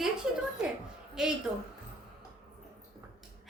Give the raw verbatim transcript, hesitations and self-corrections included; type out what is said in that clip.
দিয়েছি তোমাকে, এই তো।